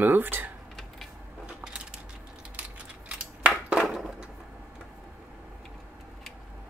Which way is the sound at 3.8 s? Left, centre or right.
Centre.